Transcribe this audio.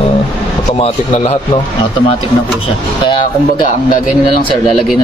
Automatic na lahat, no? Automatic na po siya. Kaya kumbaga, ang gagawin na lang sir, lalagay na